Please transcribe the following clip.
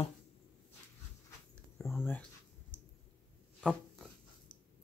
Go echt. Up.